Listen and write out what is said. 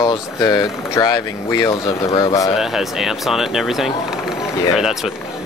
The driving wheels of the robot. So that has amps on it and everything? Yeah. Or that's what.